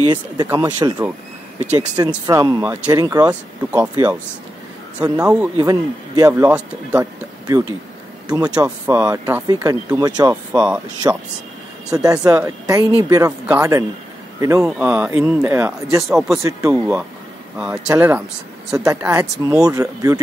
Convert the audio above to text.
Is the commercial road, which extends from Charing Cross to Coffee House. So now even we have lost that beauty. Too much of traffic and too much of shops. So there's a tiny bit of garden, you know, in just opposite to Chellaram's. So that adds more beauty.